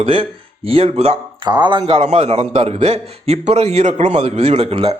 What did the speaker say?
இயல்பு தான். காலங்காலமாக அது நடந்து தான் இருக்குது. இப்போ ஹீரோக்களும் அதுக்கு விதிவிலக்கு இல்லை.